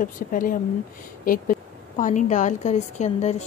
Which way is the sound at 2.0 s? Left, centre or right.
Left.